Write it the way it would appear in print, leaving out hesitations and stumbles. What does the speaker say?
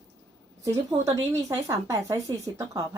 สีชมพูตอนนี้มีไซส์ 38 ไซส์ 40 ต้องขออภัย